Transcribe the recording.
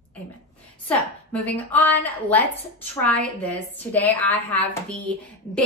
Amen. So moving on, let's try this. Today I have the